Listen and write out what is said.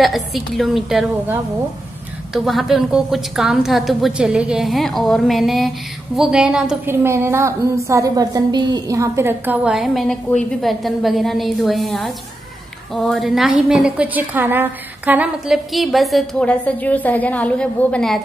80 kilometre होगा वो। तो वहाँ पे उनको कुछ काम था तो वो चले गए हैं। और मैंने वो गए ना तो फिर मैंने ना सारे बर्तन भी यहाँ पे रखा हुआ है, मैंने कोई भी बर्तन वगैरह नहीं धोए हैं आज। और ना ही मैंने कुछ खाना मतलब कि बस थोड़ा सा जो सहजन आलू है वो बनाया था।